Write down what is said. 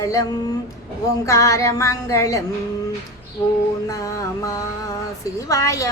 ఓంకారమంగళం ఓం నమః శివాయ.